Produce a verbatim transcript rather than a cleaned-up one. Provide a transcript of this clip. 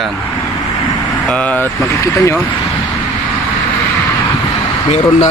At makikita nyo, meron na.